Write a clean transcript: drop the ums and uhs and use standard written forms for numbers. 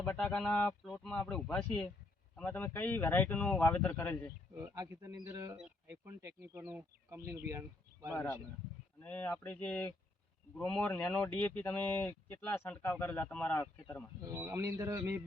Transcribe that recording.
બટાકાના પ્લોટમાં આપણે ઊભા છીએ, એમાં તમે કઈ વેરાયટીનું વાવેતર કરેલ છે? આ ખેતરની અંદર આઈફોન ટેકનિકોનું કંપનીનું બિયારણ વાવેલું છે. બરાબર. અને આપણે જે ગ્રોમોર નેનો ડીએપી તમે કેટલા છંટકાવ કરેલા તમારા ખેતરમાં? આમની અંદર મેં